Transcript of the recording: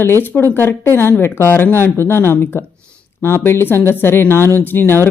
లేచిపోవడం కరెక్టేనా అని వెటకారంగా అంటుంది అనామిక. నా పెళ్లి సంగతి సరే, నా నుంచి నేను ఎవరు